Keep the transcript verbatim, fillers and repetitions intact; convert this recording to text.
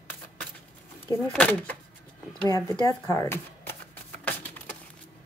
Give me for the, we have the Death card.